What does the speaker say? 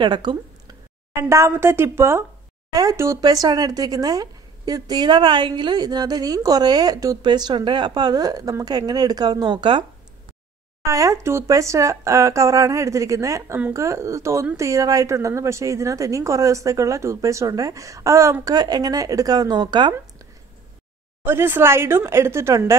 കിടക്കും. രണ്ടാമത്തെ tip, tooth പേസ്റ്റാണ് എടുത്തിരിക്കുന്നത്. ഇത് തീരാറായെങ്കിലും ഇതിനകത്ത് ഇനിയും കുറേ ടൂത്ത് പേസ്റ്റ് ഉണ്ട്. അപ്പോൾ അത് നമുക്ക് എങ്ങനെ എടുക്കാമെന്ന് നോക്കാം. ആയ ടൂത്ത് പേസ്റ്റ് കവറാണ് എടുത്തിരിക്കുന്നത്. നമുക്ക് തോന്നും തീരാറായിട്ടുണ്ടെന്ന്, പക്ഷേ ഇതിനകത്ത് ഇനിയും കുറേ ദിവസത്തേക്കുള്ള ടൂത്ത് പേസ്റ്റ് ഉണ്ട്. അത് നമുക്ക് എങ്ങനെ എടുക്കാമെന്ന് നോക്കാം. ഒരു സ്ലൈഡും എടുത്തിട്ടുണ്ട്.